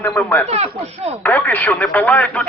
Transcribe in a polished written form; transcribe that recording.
Методами. Поки що не палають тут.